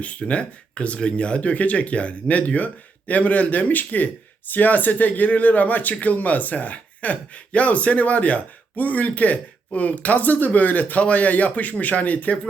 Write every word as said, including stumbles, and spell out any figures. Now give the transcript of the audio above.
Üstüne kızgın yağ dökecek yani. Ne diyor? Demirel demiş ki siyasete girilir ama çıkılmaz. Ha. Ya seni var ya bu ülke kazıdı böyle tavaya yapışmış hani teflon.